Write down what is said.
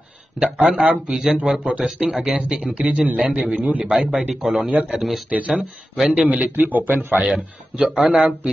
The unarmed peasant were protesting against the increase in land revenue levied by the colonial administration when the military opened fire. जो unarmed